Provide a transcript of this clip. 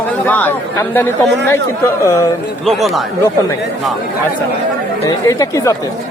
নাই। আমদানি তেমন নাই, কিন্তু লোক নাই। লোক নাই। না। আচ্ছা, এটা কি জাতের?